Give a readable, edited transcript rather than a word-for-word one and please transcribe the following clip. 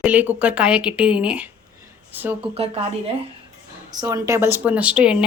ಇಲ್ಲಿ ಕುಕ್ಕರ್ ಕಾಯಕ್ಕೆ ಇಟ್ಟಿದ್ದೀನಿ. So cooker ಕಾದಿದೆ. ಸೊ 1 ಟೇಬಲ್ ಸ್ಪೂನಷ್ಟು ಎಣ್ಣೆ.